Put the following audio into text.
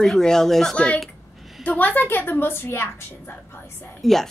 Realistic. But like the ones that get the most reactions, I would probably say. Yes.